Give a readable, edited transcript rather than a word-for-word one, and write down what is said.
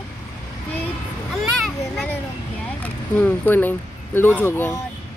फिर ये मैंने रोक दिया है। कोई नहीं, लूज हो गया।